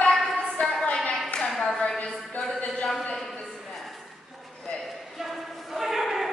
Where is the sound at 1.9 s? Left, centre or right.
Left.